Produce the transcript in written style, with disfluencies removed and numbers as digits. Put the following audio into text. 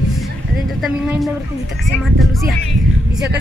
Adentro también hay una virgencita que se llama Santa Lucía. Y si acá.